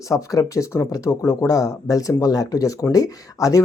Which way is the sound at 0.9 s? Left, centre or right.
Left.